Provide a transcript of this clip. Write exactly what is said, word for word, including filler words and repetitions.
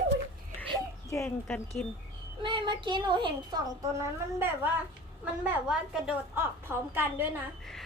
แย่งกันกิน แม่เมื่อกี้หนูเห็นสองตัวนั้นมันแบบว่า มันแบบว่ากระโดดออกพร้อมกันด้วยนะ